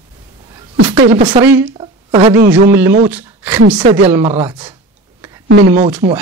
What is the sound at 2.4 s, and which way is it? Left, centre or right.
Speech, centre.